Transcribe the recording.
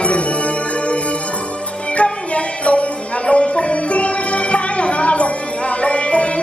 今日龍啊龍鳳殿，拜下龍啊龍鳳。